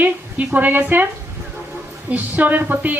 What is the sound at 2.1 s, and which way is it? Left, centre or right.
Speech, right.